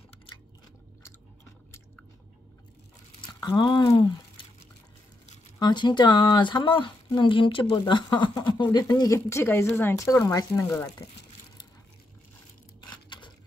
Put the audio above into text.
아, 진짜 사 먹는 김치보다 우리 언니 김치가 이 세상에 최고로 맛있는 것 같아.